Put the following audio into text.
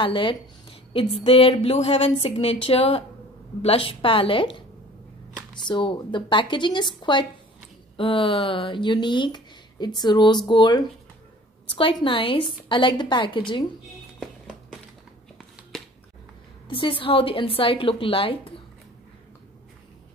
Palette. It's their Blue Heaven signature blush palette. So the packaging is quite unique. It's rose gold. It's quite nice. I like the packaging. This is how the inside look like.